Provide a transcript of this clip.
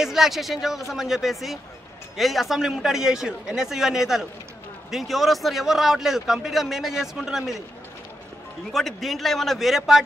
Relaxation కోసం అని చెప్పేసి ఏది అసెంబ్లీ ముట్టడి చేసిరు ఎన్ఎస్యూఐ నేతలు. దీనికి ఎవరు వస్తున్నారు? ఎవరు రావట్లేదు. కంప్లీట్గా మేమే చేసుకుంటున్నాం ఇది. ఇంకోటి దీంట్లో ఏమన్నా వేరే పార్టీ.